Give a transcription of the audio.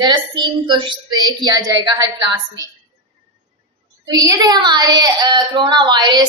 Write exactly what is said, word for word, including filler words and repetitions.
जरासीम कुश spray किया जाएगा हर class में। तो ये थे हमारे कोरोना वायरस।